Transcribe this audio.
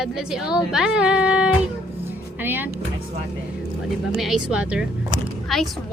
God bless you all. Bye! Ano yan? Ice water. O, diba? May ice water. Ice.